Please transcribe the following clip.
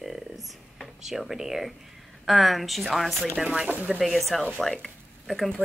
Is she over there? She's honestly been like the biggest help, like a complete.